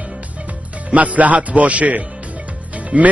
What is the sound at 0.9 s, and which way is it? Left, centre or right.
A man's voice, right.